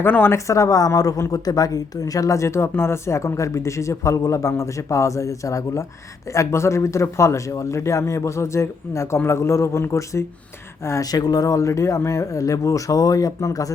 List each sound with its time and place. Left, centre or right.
0.0 s speech: left
0.3 s speech: left
11.0 s speech: left